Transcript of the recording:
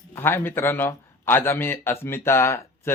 हाय मित्रांनो, आज आम्ही अस्मिता.